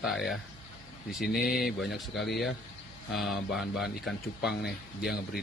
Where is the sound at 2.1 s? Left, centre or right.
Left.